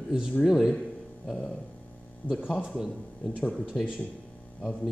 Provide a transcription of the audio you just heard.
Is really the Kaufman interpretation of.